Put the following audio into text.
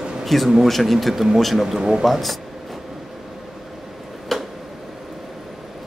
His motion into the motion of the robots.